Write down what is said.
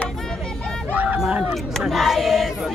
Mani.